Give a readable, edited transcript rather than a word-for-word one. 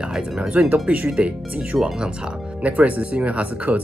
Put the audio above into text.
还是怎么样，所以你都必须得自己去网上查。Netflix 是因为它是客。